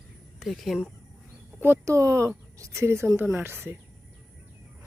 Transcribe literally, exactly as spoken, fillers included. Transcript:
দেখেন কত শ্রীচন্দন আসছে।